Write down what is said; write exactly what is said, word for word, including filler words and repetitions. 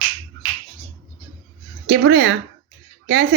Gel buraya. Gel.